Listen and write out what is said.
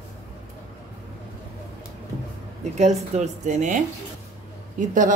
ಕಲಸಿ ತೋರಿಸ್ತೇನೆ. ಈ ಥರ.